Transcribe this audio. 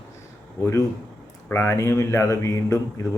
ഒരു പ്ലാനിങ്ങുമില്ലാതെ വീണ്ടും ഇതുപോലെ.